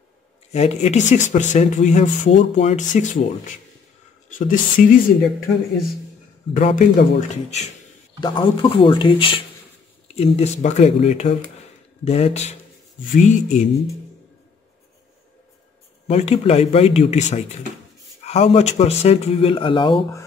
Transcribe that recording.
At 86% we have 4.6 volt. So this series inductor is dropping the voltage. The output voltage in this buck regulator, that V in multiplied by duty cycle. How much percent we will allow